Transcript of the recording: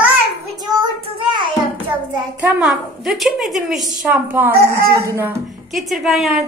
Vücuduna yapacağım zaten. Tamam. Dökemedin mi şampuan vücuduna? Getir ben yardım.